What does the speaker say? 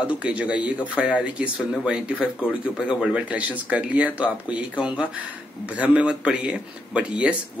दूं, कई जगह ये अफवाह आ रही कि इस फिल्म ने 185 करोड़ के ऊपर का world wide collection कर लिया है, तो आपको यही कहूंगा भ्रम में मत पड़िए। But yes,